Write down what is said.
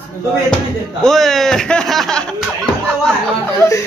तू भी इतनी देता। ओए।